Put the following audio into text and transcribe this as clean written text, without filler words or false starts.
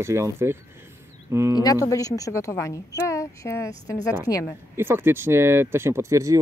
Żyjących. I na to byliśmy przygotowani, że się z tym zetkniemy. Tak. I faktycznie to się potwierdziło.